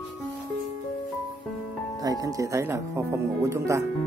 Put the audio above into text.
Đây các anh chị thấy là phòng ngủ của chúng ta.